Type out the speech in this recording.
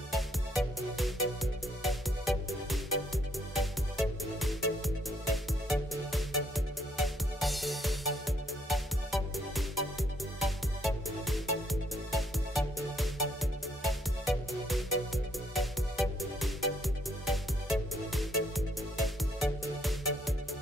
(no speech)